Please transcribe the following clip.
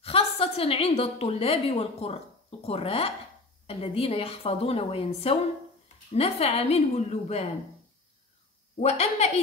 خاصة عند الطلاب والقراء الذين يحفظون وينسون، نفع منه اللبان. وأما